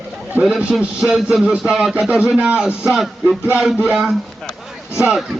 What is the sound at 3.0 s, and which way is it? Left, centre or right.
Music, centre.